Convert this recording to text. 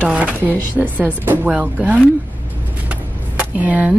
Starfish that says welcome. And